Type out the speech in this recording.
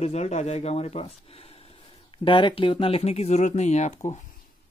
Result आ जाएगा हमारे पास directly, उतना लिखने की ज़रूरत नहीं है आपको।